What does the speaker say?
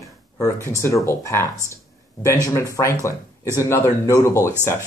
Her considerable past. Benjamin Franklin is another notable exception.